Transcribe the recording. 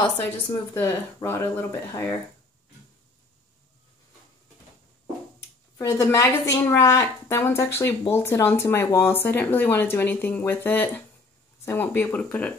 Also, I just moved the rod a little bit higher. For the magazine rack, that one's actually bolted onto my wall, so I didn't really want to do anything with it. So I won't be able to put it.